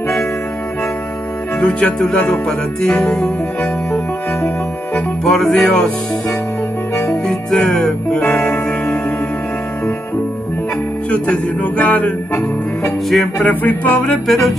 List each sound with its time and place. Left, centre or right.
1.6 s music: centre
2.0 s music: centre
5.2 s music: centre
7.1 s music: centre
11.1 s music: centre
14.2 s music: centre